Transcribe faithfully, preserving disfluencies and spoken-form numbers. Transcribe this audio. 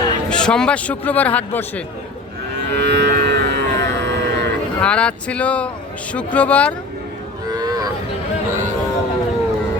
সোমবার শুক্রবার হাট বসে, আর আজ ছিল শুক্রবার।